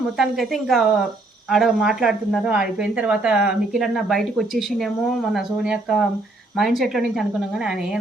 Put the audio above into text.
మొత్తానికైతే ఇంకా ఆడ మాట్లాడుతున్నారు. అయిపోయిన తర్వాత నిఖిల్ అన్న బయటకు వచ్చేసిండేమో మన సోనియా అక్క మైండ్ సెట్లో నుంచి అనుకున్నాం, కానీ ఆయన ఏం.